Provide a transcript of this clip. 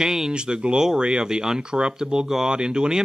Change the glory of the uncorruptible God into an